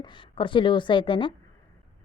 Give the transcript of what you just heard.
കുറച്ച് ലൂസായി തന്നെ.